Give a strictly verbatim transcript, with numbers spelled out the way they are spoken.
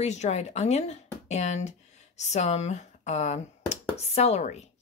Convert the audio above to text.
Freeze-dried onion and some um, celery.